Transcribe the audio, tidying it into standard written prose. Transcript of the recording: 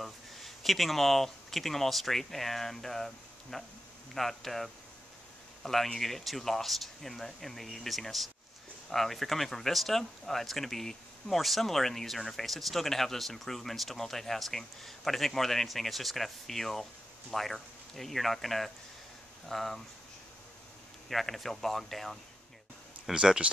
Keeping them all straight and not allowing you to get too lost in the busyness. If you're coming from Vista, it's going to be more similar in the user interface. It's still going to have those improvements to multitasking, but I think more than anything, it's just going to feel lighter. You're not going to feel bogged down. And is that just